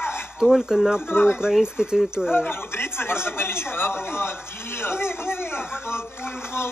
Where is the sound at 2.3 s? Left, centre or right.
Left.